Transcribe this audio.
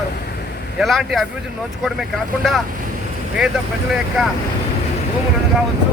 ఎలాంటి అభివృద్ధిని నోచుకోవడమే కాకుండా పేద ప్రజల యొక్క భూములను కావచ్చు.